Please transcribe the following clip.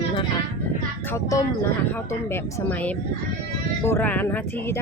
นะคะ ข้าวต้มนะคะข้าวต้มแบบสมัย โบราณนะคะที่